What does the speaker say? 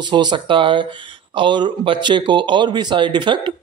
हो सकता है और बच्चे को और भी साइड इफ़ेक्ट।